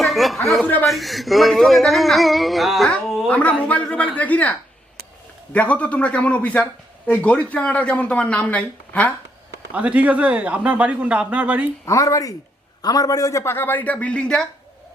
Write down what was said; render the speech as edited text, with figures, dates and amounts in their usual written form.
ভাঙাচুরা বাড়ি, তোমরা কি চোখে দেখেন না? হ্যাঁ? আমরা মোবাইল টোবাইল দেখি না। দেখো তো তোমরা কেমন অফিসার, এই গরিব চাঙাটার কেমন তোমার নাম নাই। হ্যাঁ। আচ্ছা ঠিক আছে, আপনার বাড়ি কোনটা? আপনার বাড়ি? আমার বাড়ি ওই যে পাকা বাড়িটা, বিল্ডিংটা।